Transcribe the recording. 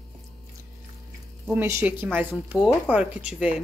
Vou mexer aqui mais um pouco, a hora que tiver